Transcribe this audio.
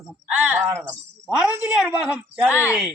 பாரதம். பாரதத்திலே ஒரு பாகம். சரி.